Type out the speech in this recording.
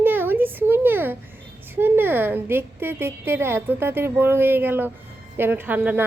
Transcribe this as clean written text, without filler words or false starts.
না, ওই সোনা সোনা, দেখতে দেখতে এরা এত তাড়াতাড়ি বড় হয়ে গেল যেন ঠান্ডা না।